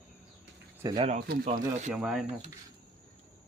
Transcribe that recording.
เสร็จแล้วเราเอาตุ้มตอนที่เราเตรียมไว้นะครับ